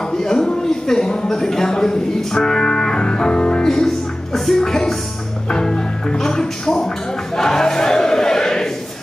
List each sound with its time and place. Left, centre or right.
0.1 s a sound: centre
3.6 s music: centre
5.5 s speech: centre
7.3 s choir: centre